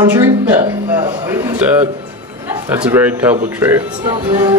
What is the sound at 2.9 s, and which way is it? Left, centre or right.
A man's voice, centre.